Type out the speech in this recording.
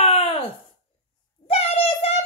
That is